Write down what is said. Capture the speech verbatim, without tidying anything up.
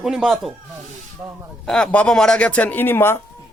উনি মা তো, হ্যাঁ, বাবা মারা গেছেন, ইনি মা।